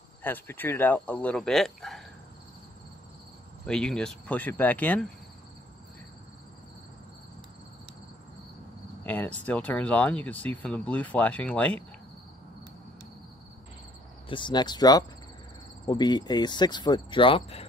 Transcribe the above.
Has protruded out a little bit, but you can just push it back in and it still turns on. You can see from the blue flashing light. This next drop will be a 6-foot drop.